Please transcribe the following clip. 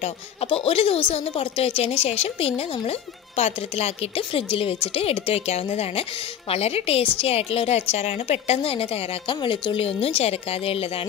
അപ്പോൾ ഒരു ദിവസം ഒന്ന് പുറത്ത് വെച്ചതിന് ശേഷം പിന്നെ നമ്മൾ പാത്രത്തിലാക്കിയിട്ട് ഫ്രിഡ്ജിൽ വെച്ചിട്ട് എടുത്ത് വെക്കാവുന്നതാണ്. വളരെ ടേസ്റ്റി ആയിട്ടുള്ള ഒരു അച്ചാറാണ്. പെട്ടെന്ന് തന്നെ തയ്യാറാക്കാം. വെളുത്തുള്ളി ഒന്നും ചേർക്കാതെ ഉള്ളതാണ്.